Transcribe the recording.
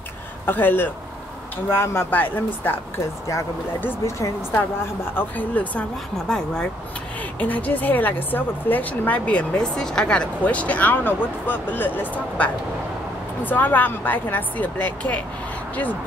Okay, look. I'm riding my bike. Let me stop because y'all gonna be like, this bitch can't even stop riding her bike. Okay, look, so I'm riding my bike, right? And I just had like a self-reflection. It might be a message. I got a question. I don't know what the fuck, but look, let's talk about it. And so I ride my bike and I see a black cat just